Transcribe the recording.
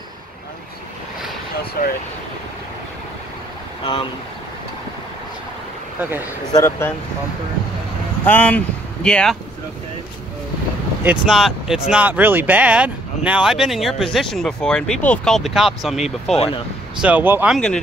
I'm so sorry. Okay. Is that a bent bumper? Yeah. Is it okay? Okay. It's not really bad. Now, I've been in your position before, and people have called the cops on me before. I know. So what I'm going to